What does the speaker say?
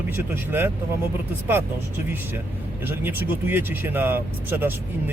Zrobicie to źle, to Wam obroty spadną rzeczywiście. Jeżeli nie przygotujecie się na sprzedaż w innych